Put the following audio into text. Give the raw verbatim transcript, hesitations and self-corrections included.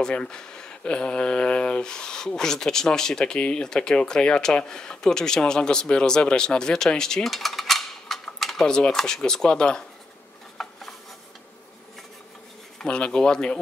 Powiem, e, użyteczności takiej, takiego krajacza. Tu oczywiście można go sobie rozebrać na dwie części. Bardzo łatwo się go składa. Można go ładnie